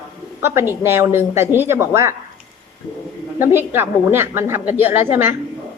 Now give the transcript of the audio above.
ก็เป็นอีกแนวหนึ่งแต่ทีนี้จะบอกว่า น้ำพริกกากหมูเนี่ยมันทำกันเยอะแล้วใช่ไหม